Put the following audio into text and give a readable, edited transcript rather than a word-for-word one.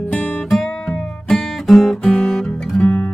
(no speech)